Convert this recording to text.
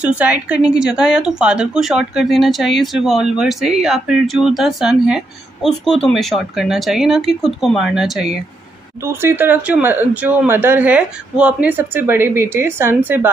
Suicide करने की जगह या तो फादर को शॉट कर देना चाहिए इस रिवॉल्वर से, या फिर जो द सन है उसको तुम्हें शॉट करना चाहिए, ना कि खुद को मारना चाहिए। दूसरी तरफ जो मदर है वो अपने सबसे बड़े बेटे सन से।